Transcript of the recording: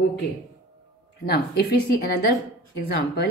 Okay. Now if we see another example.